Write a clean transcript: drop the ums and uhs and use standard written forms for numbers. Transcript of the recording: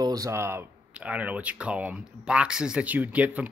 I don't know what you call them, boxes that you would get from